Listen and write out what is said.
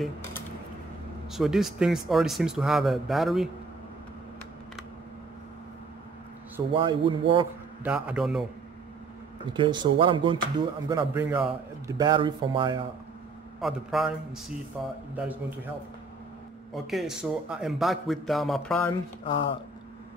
So this thing already seems to have a battery. So why it wouldn't work, that I don't know. Okay, so what I'm going to do, I'm gonna bring the battery for my other Prime and see if that is going to help. Okay, so I am back with my Prime.